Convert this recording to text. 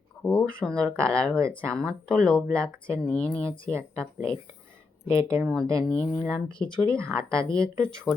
খুব সুন্দর কালার হয়েছে, আমার তো লোভ লাগছে, নিয়ে নিয়েছি একটা প্লেট। প্লেটের মধ্যে নিয়ে নিলাম খিচুড়ি, হাতা দিয়ে একটু ছড়িয়ে।